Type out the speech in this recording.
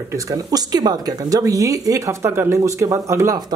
Practice करना। उसके बाद क्या करना, जब ये एक हफ्ता कर लेंगे उसके बाद अगला हफ्ता।